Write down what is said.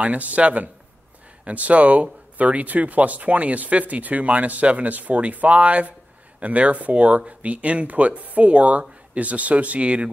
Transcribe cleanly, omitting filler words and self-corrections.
Minus 7. And so 32 plus 20 is 52, minus 7 is 45, and therefore the input 4 is associated